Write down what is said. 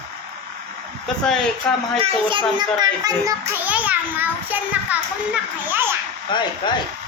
कसं आहे, काम आहे तवर काम करायचं. काकांना खाया, मावशांना काकूंना खाया. काय काय?